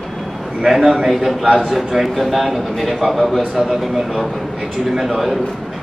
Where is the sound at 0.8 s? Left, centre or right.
Centre.